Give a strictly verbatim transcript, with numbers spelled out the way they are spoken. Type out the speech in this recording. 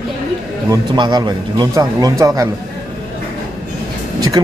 लोणचं मागायला पाहिजे. लोणचं लोणचं खायला चिकन.